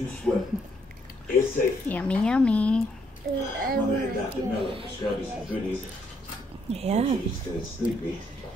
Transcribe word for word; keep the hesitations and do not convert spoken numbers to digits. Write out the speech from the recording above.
Sweat. It's safe. Yummy, yummy. Mother had Doctor Miller prescribe you some goodies. Yeah. Make sure you stay sleepy.